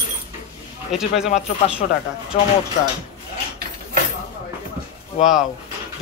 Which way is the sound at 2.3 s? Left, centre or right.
Left.